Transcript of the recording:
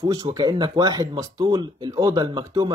وكأنك واحد مسطول، الأوضة المكتومة.